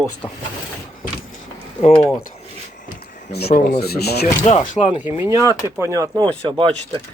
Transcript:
Просто. От. Що у нас ще? Да, шланги міняти, понятно. Ось, бачите.